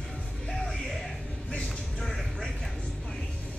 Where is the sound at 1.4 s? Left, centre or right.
Centre.